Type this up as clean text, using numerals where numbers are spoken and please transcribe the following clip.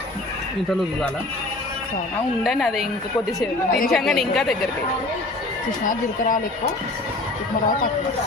ఇంతలో చూడాలా? ఉండని అదే ఇంకా కొద్దిసేపు దించంగానే ఇంకా దగ్గరికి. చూసినా, జీలకర్ర ఎక్కువ, ఉప్మా రవ్వ తక్కువ.